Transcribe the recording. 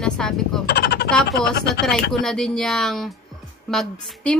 Nasabi ko. Tapos, na-try ko na din yung mag-steam.